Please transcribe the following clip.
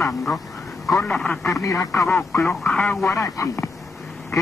Con la fraternidad Caboclo Jaguarachi, que